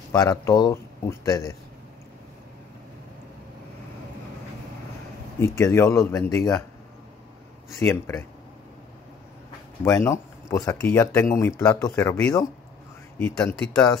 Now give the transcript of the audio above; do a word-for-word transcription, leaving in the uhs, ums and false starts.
Para todos ustedes. Y que Dios los bendiga siempre. Bueno, pues aquí ya tengo mi plato servido y tantitas.